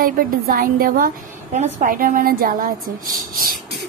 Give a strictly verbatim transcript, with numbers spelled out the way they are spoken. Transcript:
টাইপের ডিজাইন দেওয়া, এখানে স্পাইডারম্যানের জ্বালা আছে।